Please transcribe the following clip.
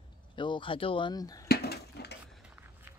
요 가져온.